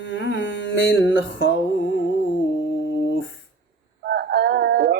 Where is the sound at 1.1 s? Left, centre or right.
Left.